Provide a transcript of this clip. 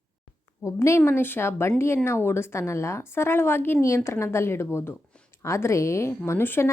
ಒಬ್ಬನೇ ಮನುಷ್ಯ ಬಂಡಿಯನ್ನು ಓಡಿಸ್ತಾನಲ್ಲ, ಸರಳವಾಗಿ ನಿಯಂತ್ರಣದಲ್ಲಿಡ್ಬೋದು. ಆದರೆ ಮನುಷ್ಯನ.